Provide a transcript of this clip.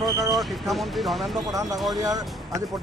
চৰকাৰৰ শিক্ষামন্ত্ৰী ধৰ্মেন্দ্ৰ প্ৰধান ডাঙৰীয়াৰ আজি।